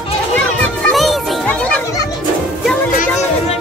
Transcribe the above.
Amazing. Jalan.